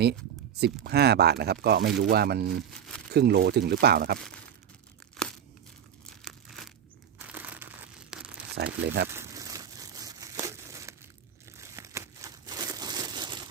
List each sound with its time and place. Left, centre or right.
0.0 s a sound: right
0.9 s speech: right
2.7 s speech: centre
3.1 s speech: right
6.2 s crumpling: centre
7.2 s crushing: centre
8.1 s crumpling: centre
8.5 s speech: right
9.1 s crumpling: centre